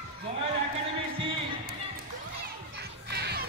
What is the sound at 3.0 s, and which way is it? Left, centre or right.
Music, right.